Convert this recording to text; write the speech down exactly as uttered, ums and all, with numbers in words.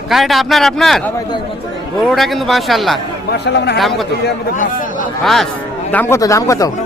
কার এটা? আপনার আপনার গরুটা কিন্তু মাশাআল্লাহ। দাম কত? বাস, দাম কত? দাম কত?